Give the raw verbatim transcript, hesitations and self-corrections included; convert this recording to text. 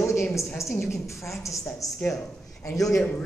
The game is testing, you can practice that skill, and you'll get.